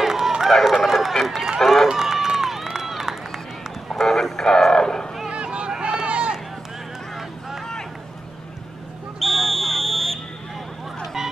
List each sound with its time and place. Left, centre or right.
0.0 s run: centre
1.2 s speech: centre
1.6 s run: centre
1.9 s run: centre
3.9 s a sound: centre
5.3 s a sound: right
5.7 s run: centre
7.2 s vehicle: centre
9.2 s fire alarm: centre